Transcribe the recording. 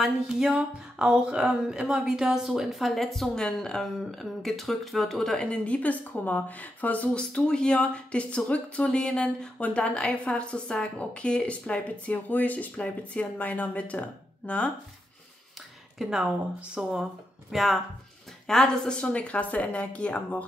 Hier auch immer wieder so in Verletzungen gedrückt wird oder in den Liebeskummer, versuchst du hier, dich zurückzulehnen und dann einfach zu sagen, okay, ich bleibe jetzt hier ruhig, ich bleibe jetzt hier in meiner Mitte. Ne? Genau, so, ja. Ja, das ist schon eine krasse Energie am Wochenende.